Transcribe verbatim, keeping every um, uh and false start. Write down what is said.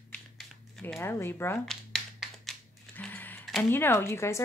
Yeah, Libra. And you know, you guys are